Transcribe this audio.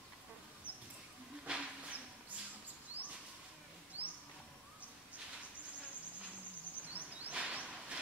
(no speech)